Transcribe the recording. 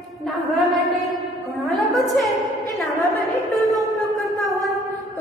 નાહવા માટે ઘણા લોકો છે એ નાહવામાં એક ડોલનો ઉપયોગ કરતા હોય.